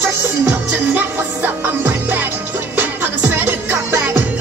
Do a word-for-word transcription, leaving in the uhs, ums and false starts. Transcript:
순 없잖아. What's up? I'm right back. 방금 sweater cut back.